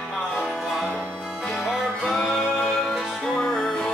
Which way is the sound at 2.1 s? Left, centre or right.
Centre.